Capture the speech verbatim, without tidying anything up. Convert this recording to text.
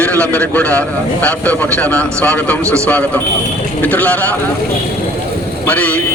వీరులందరికీ కూడా ఫ్యాప్టో పక్షాన స్వాగతం, సుస్వాగతం. మిత్రులారా, మరి.